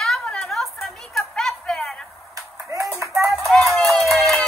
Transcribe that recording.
La nostra amica Pepper! Vieni Pepper!